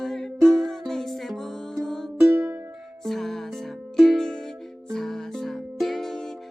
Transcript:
반 A7 4 3 1 2 4 3 1 2.